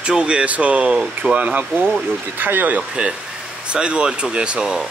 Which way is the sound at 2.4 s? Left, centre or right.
Right.